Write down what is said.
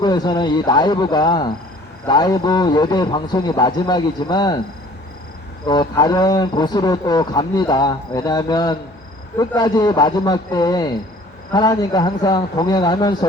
에서는 이 라이브 예배 방송이 마지막이지만 또 다른 곳으로 또 갑니다. 왜냐하면 끝까지 마지막 때 하나님과 항상 동행하면서.